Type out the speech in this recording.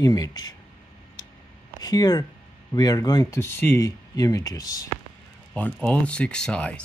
Image. Here we are going to see images on all six sides.